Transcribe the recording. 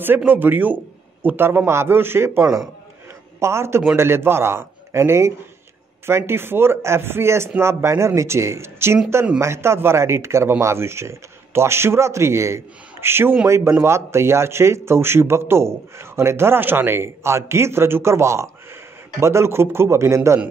કોન્સેપ્ટનો video ઉતારવામાં આવ્યો છે, પણ પાર્થ ગોંડલિયા દ્વારા એને 24 એફપીએસના બેનર નીચે ચિંતન મહેતા દ્વારા એડિટ કરવામાં આવ્યું છે. તો આ શિવરાત્રિએ શિવમય બનવા તૈયાર છે સૌ શિવ ભક્તો અને ધરાશાને આ ગીત રજૂ કરવા બદલ ખૂબ ખૂબ અભિનંદન.